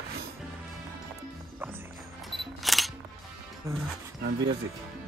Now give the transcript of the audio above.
Az igen. Nem vérzik?